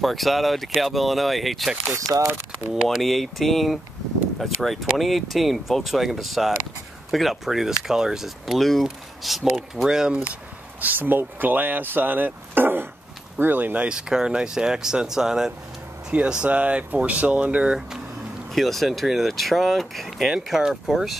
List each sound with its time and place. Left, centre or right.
0.0 s speech: centre
10.8 s speech: right
13.8 s speech: centre
16.4 s speech: right
18.5 s speech: centre